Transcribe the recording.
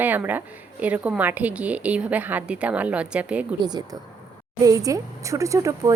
আমরা এরকম মাঠে গিয়ে এইভাবে হাত দিতাম আর লজ্জা পেয়ে গুটিয়ে যেত। এই যে ছোট ছোট।